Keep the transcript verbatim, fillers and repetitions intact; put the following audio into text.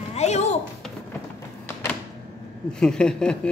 Ayo.